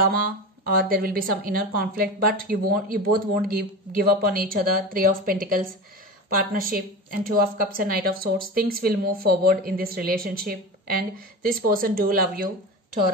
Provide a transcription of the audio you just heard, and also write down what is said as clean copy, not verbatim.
Drama, or there will be some inner conflict, but you both won't give up on each other. Three of Pentacles, partnership, and Two of Cups and Knight of Swords. Things will move forward in this relationship, and this person do love you, Taurus.